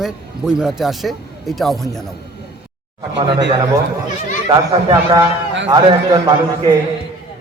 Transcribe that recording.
বইমেলাতে আসে, এটা আহ্বান জানাবো। সম্মাননা জানাবো। তার সাথে আমরা আরো একজন মানুষকে।